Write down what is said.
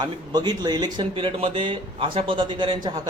आम्ही बघितलं, इलेक्शन पिरियडमध्ये अशा पदाधिकाऱ्यांच्या हाका.